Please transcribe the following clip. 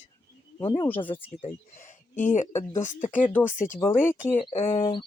Вони вже зацвітають. І таки досить великі.